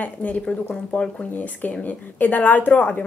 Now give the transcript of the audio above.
Ne riproducono un po' alcuni schemi. E dall'altro abbiamo